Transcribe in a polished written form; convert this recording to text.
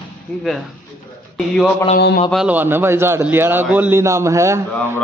ठीक है। यो अपना मामा पहलवान है भाई, झाड़ली वाला, गोली नाम है। राम।